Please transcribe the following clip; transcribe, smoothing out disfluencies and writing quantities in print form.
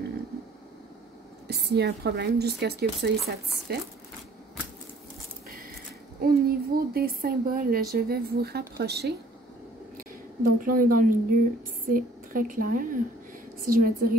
S'il y a un problème, jusqu'à ce que vous soyez satisfait. Au niveau des symboles, je vais vous rapprocher. Donc là, on est dans le milieu, c'est très clair. Si je me dirige